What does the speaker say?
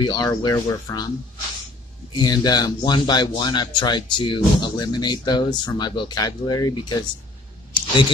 We are, where we're from. And one by one, I've tried to eliminate those from my vocabulary because they can.